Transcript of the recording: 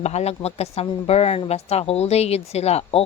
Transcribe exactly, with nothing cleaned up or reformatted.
Bahalag magka-sunburn, basta whole day yun sila.